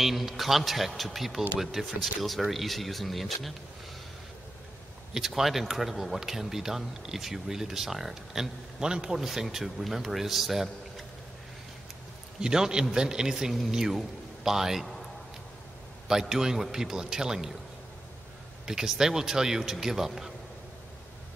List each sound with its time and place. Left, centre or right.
0.0 s a man's voice: centre
5.1 s speech: centre
8.7 s speech: right; by 10.7 s centre
12.4 s speech: centre
16.1 s speech: centre
18.7 s speech: centre